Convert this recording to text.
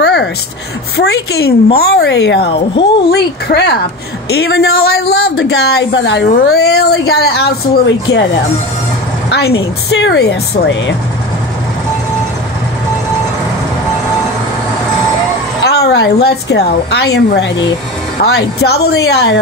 First, freaking Mario. Holy crap. Even though I love the guy, but I really gotta absolutely get him. I mean, seriously. Alright, let's go. I am ready. Alright, double the item.